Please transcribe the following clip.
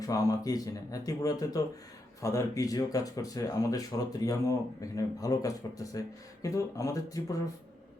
আমাকেই চেনে। হ্যাঁ, ত্রিপুরাতে তো ফাদার পিজেও কাজ করছে, আমাদের শরৎ রিয়াংও এখানে ভালো কাজ করতেছে, কিন্তু আমাদের ত্রিপুরার